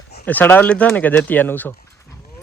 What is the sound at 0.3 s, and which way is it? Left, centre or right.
Speech, centre.